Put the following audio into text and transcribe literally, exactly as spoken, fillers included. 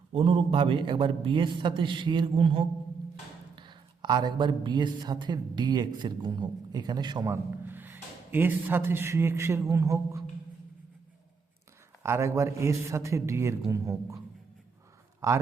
অনুরূপভাবে একবার বি এর সাথে সি এর গুণ হোক আর একবার বি এর সাথে ডি এক্স এর গুণ হোক, এখানে সমান। এর সাথে সি এক্স এর গুণ হোক আর একবার এর সাথে ডি এর গুণ হোক। আর।